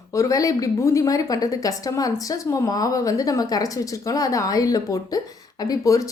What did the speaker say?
ஒருவேளை இப்படி பூந்தி மாதிரி பண்ணுறது கஷ்டமாக இருந்துச்சுன்னா சும்மா மாவை வந்து நம்ம கரைச்சி வச்சுருக்கோம்ல, அதை ஆயிலில் போட்டு அப்படி பொரிச்சு.